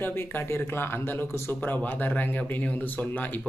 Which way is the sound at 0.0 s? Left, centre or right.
Left.